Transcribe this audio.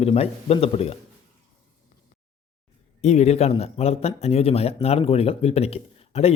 നമ്പരുമായി ബന്ധപ്പെടുക. ഈ വീഡിയോയിൽ കാണുന്ന വളർത്താൻ അനുയോജ്യമായ നാടൻ കോഴികൾ വിൽപ്പനയ്ക്ക്. അട.